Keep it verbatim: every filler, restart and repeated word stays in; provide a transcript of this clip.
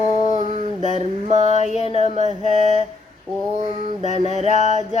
ஓம் தர்மாய நமக. ஓம் தனராஜ.